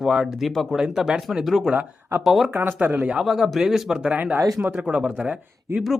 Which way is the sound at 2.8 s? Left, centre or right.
Right.